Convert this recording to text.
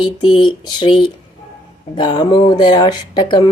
इति श्री दामोदराष्टकम्।